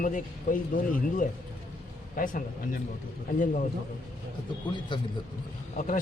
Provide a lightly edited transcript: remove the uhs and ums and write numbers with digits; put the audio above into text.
मध्ये काही दोन हिंदू आहेत, काय सांगा? अंजनगावात. आता कोणी सांगितलं तुम्हाला? 11.